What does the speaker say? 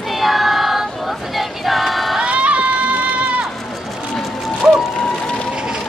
안녕하세요, 보호소녀입니다.